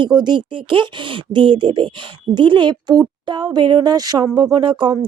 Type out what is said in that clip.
ওদিক থেকে দিয়ে দেবে। দিলে পুরটাও বেরোনোর সম্ভাবনা কম।